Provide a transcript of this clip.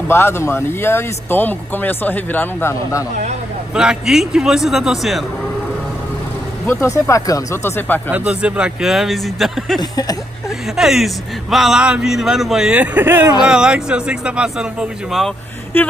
Mano. E aí o estômago começou a revirar, não dá não, dá não. Pra quem que você tá torcendo? Vou torcer pra Camis, vou torcer pra Camis. Vai torcer pra Camis, então. É isso. Vai lá, Vini, vai no banheiro. Vai lá que eu sei que você tá passando um pouco de mal. E